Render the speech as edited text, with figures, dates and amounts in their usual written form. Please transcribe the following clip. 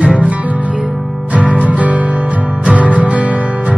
You.